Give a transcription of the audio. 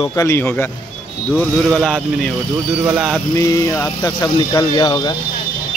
Local ही होगा, दूर दूर वाला आदमी नहीं होगा। दूर दूर वाला आदमी अब तक सब निकल गया होगा।